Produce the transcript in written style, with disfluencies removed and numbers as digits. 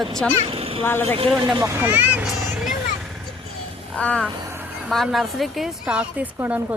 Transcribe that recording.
వచ్చాం. వాళ్ళ దగ్గర ఉండే మొక్కలు మా నర్సరీకి స్టాక్ తీసుకోవడానికి.